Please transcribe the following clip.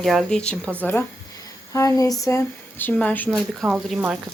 Geldiği için pazara. Her neyse. Şimdi ben şunları bir kaldırayım arkadaşlar.